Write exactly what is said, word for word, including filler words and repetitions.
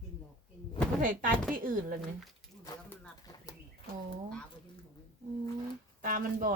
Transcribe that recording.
กินดอกกิน ไม่ใส่ตาที่อื่นเลยเนี่ย เหลือมันรัดก็กิน โอ้ ตาบ่เห็นหง อืมตามันบอด